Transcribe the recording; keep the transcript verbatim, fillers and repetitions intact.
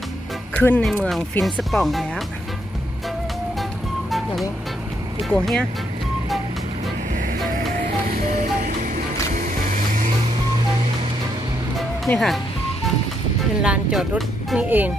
ขึ้นในเมืองฟินสปองแล้ว เดี๋ยวนี้ you go here. นี่ค่ะ เป็นลานจอดรถนี่เอง